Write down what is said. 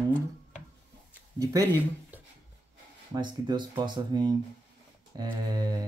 Mundo de perigo, mas que Deus possa vir.